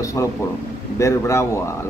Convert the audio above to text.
Solo por ver bravo al